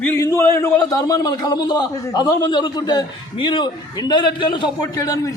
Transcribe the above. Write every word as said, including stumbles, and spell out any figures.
మీరు హిందువులైన కూడా ధర్మాన్ని మన కళ్ళ ముందర అధర్మం జరుగుతుంటే మీరు ఇండైరెక్ట్గానే సపోర్ట్ చేయడానికి మీరు.